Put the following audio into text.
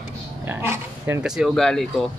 Yan. Yan kasi ugali ko.